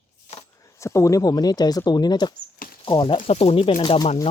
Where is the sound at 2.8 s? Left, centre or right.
Left.